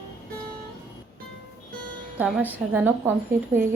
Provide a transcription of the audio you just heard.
তো আমার সাজানো কমপ্লিট হয়ে।